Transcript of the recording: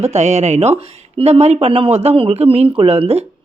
தயாராகிடும். இந்த மாதிரி பண்ணும்போது தான் உங்களுக்கு மீன் குழம்பு வந்து.